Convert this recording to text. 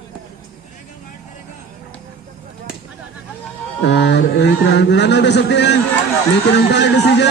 और एक run out हो सकते हैं, लेकिन अंपायर डिसीजन।